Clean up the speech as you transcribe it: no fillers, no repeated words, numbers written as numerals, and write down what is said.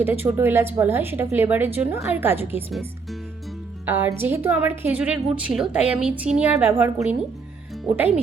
যেটা ছোটো এলাচ বলা হয়, সেটা ফ্লেভারের জন্য, আর কাজু কিশমিশ। আর যেহেতু আমার খেজুরের গুড় ছিল তাই আমি চিনি আর ব্যবহার করিনি, ওটাই।